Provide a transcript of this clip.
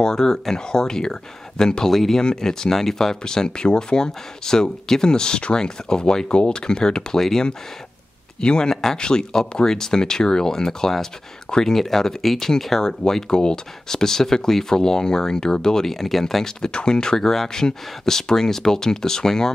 Harder and heartier than palladium in its 95% pure form. So given the strength of white gold compared to palladium, UN actually upgrades the material in the clasp, creating it out of 18 karat white gold specifically for long-wearing durability. And again, thanks to the twin trigger action, the spring is built into the swing arm.